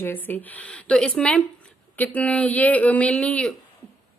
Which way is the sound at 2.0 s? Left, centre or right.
Left.